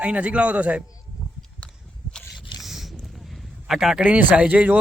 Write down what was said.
અહીં નજીક લાવો તો સાહેબ, આ કાકડીની સાઈઝ જુઓ.